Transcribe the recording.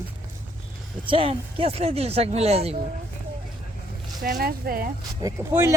বুঝছেন, কেসলে দিলে শাক মিলাই যাব। ট্রেন আসবে। পয়লা।